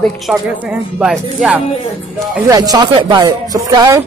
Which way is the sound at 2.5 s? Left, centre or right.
Centre.